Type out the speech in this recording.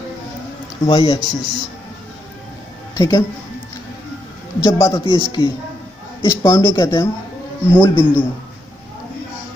Y axis, ठीक है। जब बात आती है इसकी, इस पॉइंट को कहते हैं हम मूल बिंदु।